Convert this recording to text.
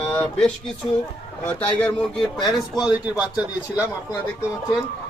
বেশ কিছু টাইগার মুরগির প্যারেন্টস কোয়ালিটির বাচ্চা দিয়েছিলাম। আপনারা দেখতে পাচ্ছেন।